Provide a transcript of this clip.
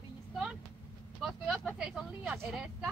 Viistoon, koska jos mä seison liian edessä,